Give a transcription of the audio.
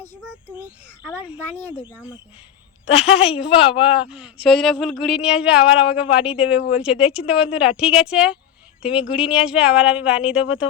আসবো, তুমি আবার বানিয়ে দেবে আমাকে। তাই বাবা, সজনে ফুল গুঁড়ি নিয়ে আসবে, আবার আমাকে বানিয়ে দেবে বলছে। দেখছেন তো বন্ধুরা? ঠিক আছে, তুমি গুঁড়ি নিয়ে আসবে, আবার আমি বানিয়ে দেবো তো।